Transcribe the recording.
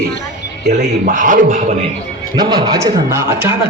ಎಲೈ ಮಹಾನುಭಾವನೆ, ನಮ್ಮ ರಾಜನನ್ನ ಅಚಾನಕ್.